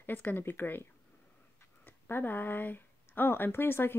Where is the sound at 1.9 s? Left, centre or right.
Left.